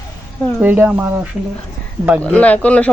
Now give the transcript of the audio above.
তো এটা আমার আসলে ভাগ্য। না কোনো।